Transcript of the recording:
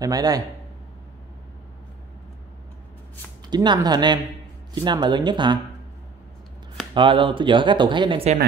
Đây mấy đây? 95 thôi anh em. 95 là lớn nhất hả? Rồi tôi dở các tụ khác cho anh em xem nè.